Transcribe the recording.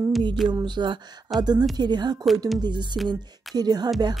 Videomuza. Adını Feriha Koydum dizisinin Feriha ve